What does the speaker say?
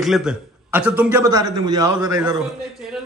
देख लेते हैं। अच्छा तुम क्या बता रहे थे मुझे, आओ जरा इधर आओ।